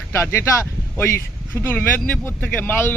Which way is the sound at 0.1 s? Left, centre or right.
Left.